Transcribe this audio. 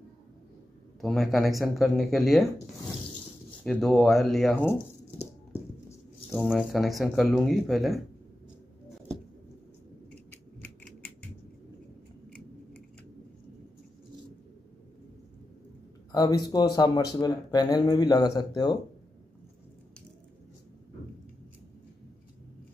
तो मैं कनेक्शन करने के लिए ये दो वायर लिया हूँ, तो मैं कनेक्शन कर लूँगी पहले। अब इसको सबमर्सिबल पैनल में भी लगा सकते हो।